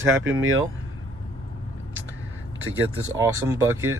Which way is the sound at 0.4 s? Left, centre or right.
Right.